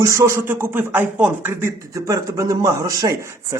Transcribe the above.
І що ти купив айфон в кредит, і тепер у тебе нема грошей? Це